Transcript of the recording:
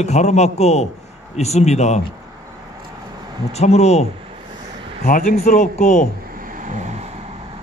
가로막고 있습니다. 참으로 가증스럽고.